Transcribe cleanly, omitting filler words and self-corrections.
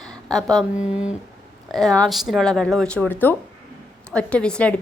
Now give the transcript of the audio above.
അപ്പം ആവശ്യത്തിനുള്ള വെള്ളം ഒഴിച്ച് കൊടുത്തു. ഒറ്റ വിസിലടി.